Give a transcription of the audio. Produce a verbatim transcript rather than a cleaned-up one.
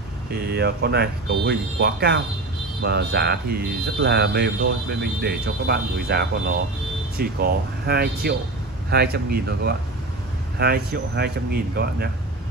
Thì con này cấu hình quá cao mà giá thì rất là mềm thôi. Bên mình để cho các bạn với giá của nó chỉ có hai triệu hai trăm nghìn thôi các bạn. hai triệu hai trăm nghìn các bạn nhé.